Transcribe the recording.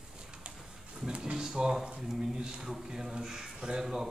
Kmetijstvo in ministru, ki je naš predlog.